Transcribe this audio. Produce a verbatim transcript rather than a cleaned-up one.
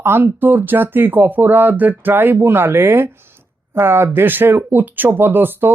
আন্তর্জাতিক অপরাধ ট্রাইব্যুনালে দেশের উচ্চপদস্থ।